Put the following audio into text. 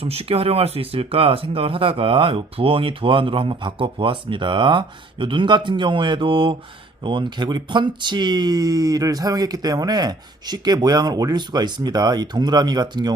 좀 쉽게 활용할 수 있을까 생각을 하다가 요 부엉이 도안으로 한번 바꿔 보았습니다. 요 눈 같은 경우에도 요건 개구리 펀치를 사용했기 때문에 쉽게 모양을 올릴 수가 있습니다. 이 동그라미 같은 경우.